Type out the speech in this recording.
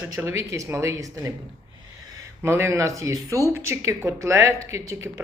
Що чоловік їсть, малий їсти не буде. Малий у нас є супчики, котлетки, тільки.